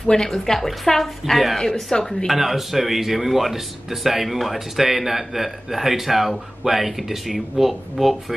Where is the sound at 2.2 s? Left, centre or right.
Centre.